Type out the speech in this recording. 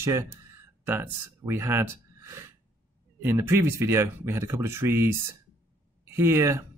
That we had in the previous video, we had a couple of trees here.